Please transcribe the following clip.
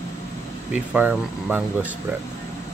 Bee Farm Mango Spread.